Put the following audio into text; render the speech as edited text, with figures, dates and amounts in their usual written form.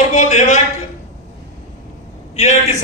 वो देवा एक ये कि।